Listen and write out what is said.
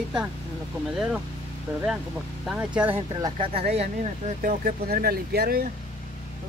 En los comederos, pero vean cómo están echadas entre las cacas de ellas mismas, entonces tengo que ponerme a limpiar ellas.